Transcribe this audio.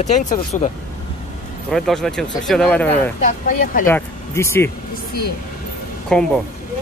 Тянется до сюда? Вроде должна тянуться. Все, давай, давай, давай. Так, поехали. Так, DC. DC. Комбо.